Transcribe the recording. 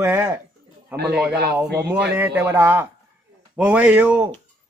ဝဲ ဟမလီၤယၤလီၤ ပမုၢ်န့ၣ် တဲဝဲဒၣ် ပဝဲအံၤ